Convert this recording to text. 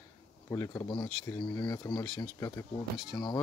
Поликарбонат 4 мм 0,75 плотности на.